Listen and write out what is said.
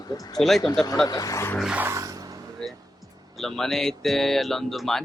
ಚಲೋ ಐತೆ ಒಂಥರ ನೋಡಕ. ನೋಡ್ರಿ, ಅಲ್ಲ ಮನೆ ಐತೆ, ಅಲ್ಲೊಂದು.